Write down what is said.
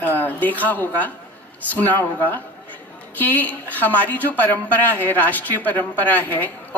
देखा होगा, सुना होगा कि हमारी जो परंपरा है, राष्ट्रीय परंपरा है।